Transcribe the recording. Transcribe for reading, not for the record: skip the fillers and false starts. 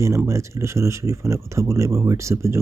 এই নাম্বারে চাইলে সরাসরি ফোনে কথা বলে বা হোয়াটসঅ্যাপে।